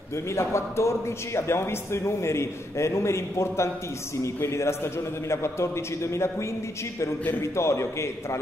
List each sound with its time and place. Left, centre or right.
0.3 s a man's voice: left
7.5 s a man's voice: left